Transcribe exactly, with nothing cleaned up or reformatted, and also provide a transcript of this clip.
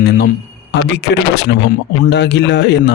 നിന്നും അഭിക്കൊരു പ്രശ്നവും ഉണ്ടാകില്ല എന്ന്.